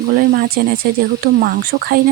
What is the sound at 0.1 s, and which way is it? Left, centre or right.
Speech, right.